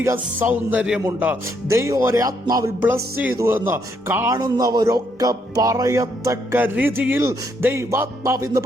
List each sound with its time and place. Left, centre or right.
0.0 s a man's voice: centre